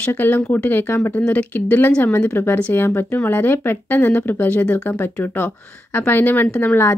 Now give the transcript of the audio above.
ദോശക്കെല്ലാം കൂട്ടി കഴിക്കാൻ പറ്റുന്ന ഒരു കിഡിലൻ ചമ്മന്തി പ്രിപ്പയർ ചെയ്യാൻ പറ്റും. വളരെ പെട്ടെന്ന് തന്നെ പ്രിപ്പയർ ചെയ്തെടുക്കാൻ പറ്റും കേട്ടോ. അപ്പോൾ അതിന് വേണ്ടിയിട്ട് നമ്മൾ